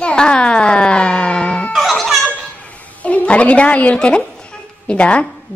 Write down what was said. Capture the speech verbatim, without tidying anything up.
Aa. Hadi bir daha yürütelim. Bir daha.